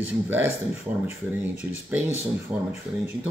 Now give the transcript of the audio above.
Investem de forma diferente, eles pensam de forma diferente. Então,